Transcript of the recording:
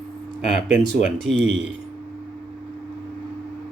เป็นส่วนที่